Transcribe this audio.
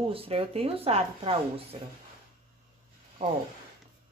Úlcera, eu tenho usado pra úlcera. Ó.